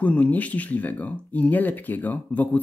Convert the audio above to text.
Płynu nieściśliwego i nielepkiego wokół.